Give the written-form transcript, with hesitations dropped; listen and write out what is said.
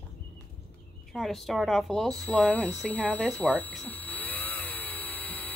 Try to start off a little slow and see how this works.